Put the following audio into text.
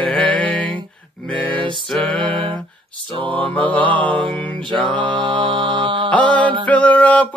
Hey, Mr. Stormalong John. I'd fill her up.